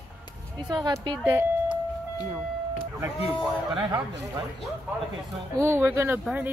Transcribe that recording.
Ils sont rapides. No. Like this. Can I have them, right? Okay, so. Oh, we're gonna burn it.